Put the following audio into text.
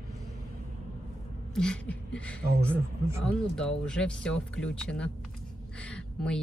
А уже включено? А ну да, уже все включено. Мы.